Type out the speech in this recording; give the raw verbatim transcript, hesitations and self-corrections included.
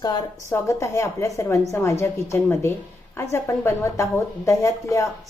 नमस्कार, स्वागत आहे आपल्या सर्वांचं माझ्या किचनमध्ये. आज आपण बनवत आहोत दह्यातल्या.